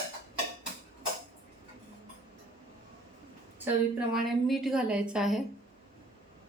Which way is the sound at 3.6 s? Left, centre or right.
Centre.